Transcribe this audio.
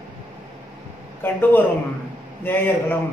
கண்டுவரும் நேயர்களும்.